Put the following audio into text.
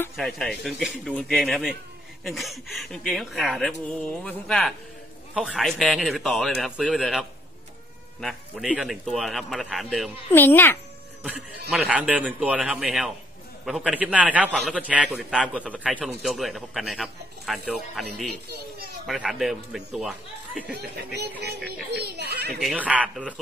ใช่ใช่กางเกงดูกางเกงนะครับนี่ กางเกงเขาขาดนะโอ้โหไม่คุ้มค่า เขาขายแพงก็อย่าไปต่อเลยนะครับ ซื้อไปเลยครับ นะวันนี้ก็หนึ่งตัวนะครับ มาตรฐานเดิม เหม็นอ่ะ มาตรฐานเดิมหนึ่งตัวนะครับ ไม่แห้วไปพบกันในคลิปหน้านะครับฝากแล้วก็แชร์กดติดตามกด subscribe ช่องลุงโจ๊กด้วยแล้วพบกันนะครับพานโจ๊กพานอินดี้ มาตรฐานเดิมหนึ่งตัว กางเกงก็ขาด